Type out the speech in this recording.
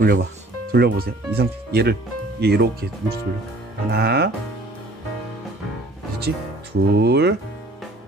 돌려봐. 돌려보세요. 이 상태 얘를 이렇게 위로 돌려. 하나, 그렇지? 둘.